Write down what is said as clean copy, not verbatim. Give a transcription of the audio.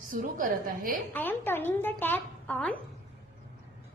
सुरू करत आहे. I am turning the tap on.